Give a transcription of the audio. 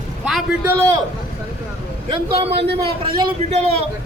మా బిడ్డలు ఎంతోమంది మా ప్రజలు బిడ్డలు.